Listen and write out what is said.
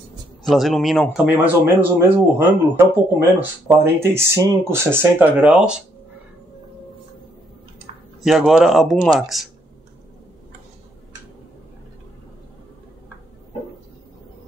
Elas iluminam também mais ou menos o mesmo ângulo, é um pouco menos, 45, 60 graus. E agora a Boom Max.